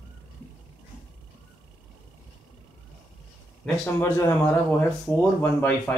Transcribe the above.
Next number जो है हमारा वो है 4 1/5।